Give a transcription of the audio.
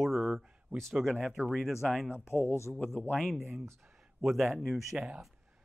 We're still going to have to redesign the poles with the windings with that new shaft.